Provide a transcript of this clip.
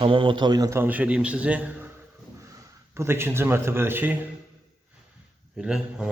Hamam otağı ilə tanış eləyim sizi. Bu da ikinci mərtəbədəki belə hamam.